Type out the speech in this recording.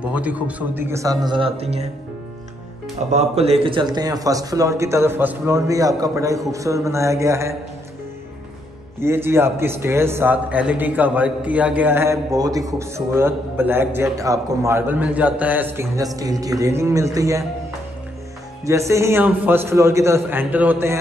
बहुत ही खूबसूरती के साथ नज़र आती हैं। अब आपको लेके चलते हैं फर्स्ट फ्लोर की तरफ। फर्स्ट फ्लोर भी आपका बड़ा ही खूबसूरत बनाया गया है। ये जी आपकी स्टेयर, साथ LED का वर्क किया गया है। बहुत ही खूबसूरत ब्लैक जेट आपको मार्बल मिल जाता है, स्टेनलेस स्टील की रेलिंग मिलती है। जैसे ही हम फर्स्ट फ्लोर की तरफ एंटर होते हैं।